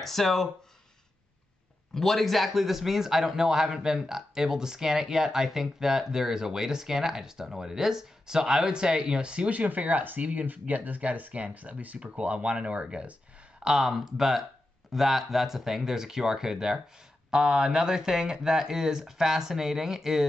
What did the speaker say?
So what exactly this means, I don't know. I haven't been able to scan it yet. I think that there is a way to scan it. I just don't know what it is. So I would say, you know, see what you can figure out. See if you can get this guy to scan, because that'd be super cool. I want to know where it goes. But that's a thing. There's a QR code there. Another thing that is fascinating is